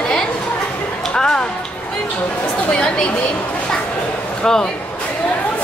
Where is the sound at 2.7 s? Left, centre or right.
Centre.